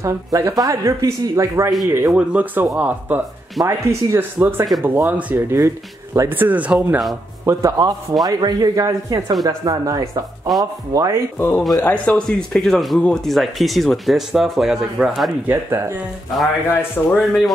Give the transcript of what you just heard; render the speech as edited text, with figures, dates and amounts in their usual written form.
Like if I had your PC like right here, it would look so off, but my PC just looks like it belongs here, dude. Like this is his home now. With the off-white right here, guys, you can't tell me that's not nice. The off-white. Oh, but I still see these pictures on Google with these like PCs with this stuff. Like I was like, bro, how do you get that? Yeah. All right, guys, so we're in Mini